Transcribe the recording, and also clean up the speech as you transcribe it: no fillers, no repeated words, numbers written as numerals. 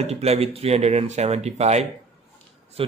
Multiply with 375. So